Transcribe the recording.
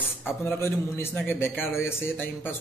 আপোনালোকে যদি মোৰ নিচিনাকৈ বেকাৰ হৈ আছে, টাইম পাছ।